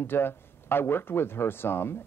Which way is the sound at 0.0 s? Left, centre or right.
Left.